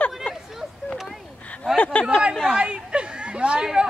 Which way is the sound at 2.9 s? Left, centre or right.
Centre.